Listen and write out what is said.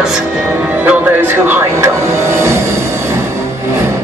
Nor those who hide them.